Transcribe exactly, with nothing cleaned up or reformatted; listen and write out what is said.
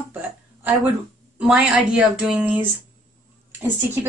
But I would, my idea of doing these is to keep it.